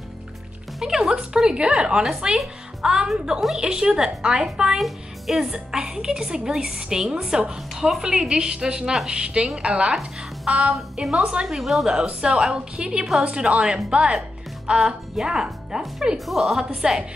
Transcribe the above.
I think it looks pretty good, honestly. The only issue that I find is I think it just like really stings, so hopefully this does not sting a lot. It most likely will though, so I will keep you posted on it, but yeah, that's pretty cool, I'll have to say.